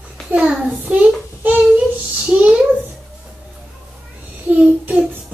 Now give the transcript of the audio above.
Your feet in his shoes. He gets.